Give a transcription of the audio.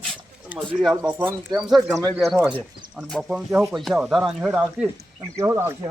મજૂરી હાલ બફોરનો ટેમ છે, ગમે બેઠો હશે અને બફોરનું કેવું પૈસા વધારાની હેડ આવતી એમ કેવો આવશે.